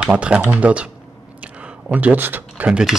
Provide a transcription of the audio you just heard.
Mal 300. Und jetzt können wir diese